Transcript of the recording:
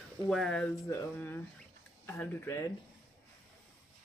Was 100 rand.